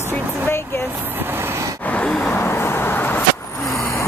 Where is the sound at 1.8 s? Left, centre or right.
Left.